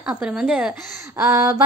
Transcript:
அப்புறம் வந்து.